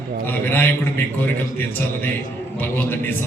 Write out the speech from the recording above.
ఆ వినాయకుడు మీ కోరికలు తీర్చాలని భగవంతుడిని.